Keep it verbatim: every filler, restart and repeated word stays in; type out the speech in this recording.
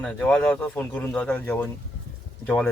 नाही, जेवायला जायचं फोन करून जायचं, जेवण जेवायला.